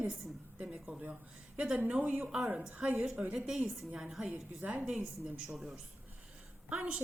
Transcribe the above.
Öylesin demek oluyor. Ya da no, you aren't. Hayır, öyle değilsin. Yani hayır, güzel değilsin demiş oluyoruz. Aynı.